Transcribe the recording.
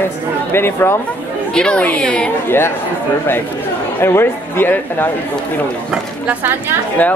Benny from Italy. Yeah, perfect. And where is the another Italy? Lasagna? No.